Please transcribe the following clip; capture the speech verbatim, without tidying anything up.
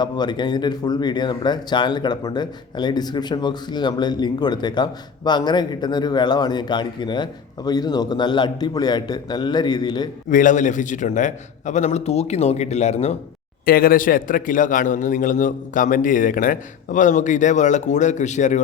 കപ്പ പറിക്കാം. ഇതിന്റെ ഒരു ഫുൾ വീഡിയോ നമ്മുടെ ചാനലിൽ കിടപ്പുണ്ട്, അല്ലെങ്കിൽ ഡിസ്ക്രിപ്ഷൻ ബോക്സിൽ നമ്മൾ ലിങ്ക് കൊടുത്തേക്കാം. അപ്പോൾ അങ്ങനെ കിട്ടുന്ന ഒരു വിളവാണ് ഞാൻ കാണിക്കുന്നത്. അപ്പോൾ ഇത് നോക്കും, നല്ല അടിപൊളിയായിട്ട് നല്ല രീതിയിൽ വിളവ് ലഭിച്ചിട്ടുണ്ട്. അപ്പോൾ നമ്മൾ തൂക്കി നോക്കിയിട്ടില്ലായിരുന്നു, ഏകദേശം എത്ര കിലോ കാണുമെന്ന് നിങ്ങളൊന്ന് കമൻറ്റ് ചെയ്തേക്കണേ. അപ്പോൾ നമുക്ക് ഇതേപോലെയുള്ള കൂടുതൽ കൃഷി അറിവുകൾ.